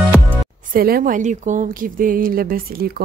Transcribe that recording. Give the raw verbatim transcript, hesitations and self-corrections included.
السلام عليكم، كيف دايرين؟ لاباس عليكم؟